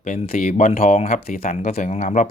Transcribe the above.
เป็นสีบอลทองนะครับ สีสันก็สวยงามรอบ